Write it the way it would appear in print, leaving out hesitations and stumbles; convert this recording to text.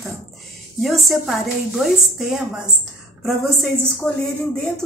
E eu separei dois temas para vocês escolherem dentro.